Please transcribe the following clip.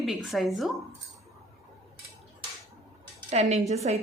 Big size 10 inches అయితే.